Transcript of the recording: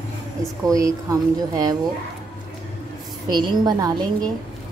इसको एक हम जो है वो फिलिंग बना लेंगे।